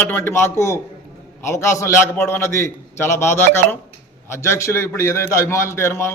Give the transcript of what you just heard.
అటువంటి మాకు అవకాశం లేకపోవడం అన్నది చాలా బాధాకరం. అధ్యక్షులు ఇప్పుడు ఏదైతే అభిమానుల తీర్మానం.